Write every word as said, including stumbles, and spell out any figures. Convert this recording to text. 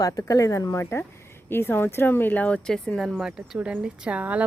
బతకలేదన్నమాట. ఈ సంవత్సరం ఇలా వచ్చేసింది అనమాట. చూడండి, చాలా.